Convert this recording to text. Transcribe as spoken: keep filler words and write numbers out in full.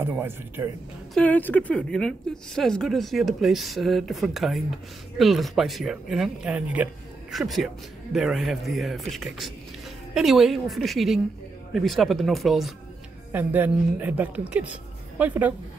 Otherwise vegetarian. So it's a good food, you know. It's as good as the other place, uh, different kind, a little spicier, you know, and you get shrimps here. There I have the uh, fish cakes. Anyway, we'll finish eating, maybe stop at the No Frills, and then head back to the kids. Bye for now.